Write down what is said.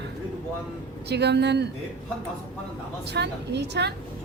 그래도 뭐 한 지금은 네 판 다섯 판은 남았습니다. 1000, 2000?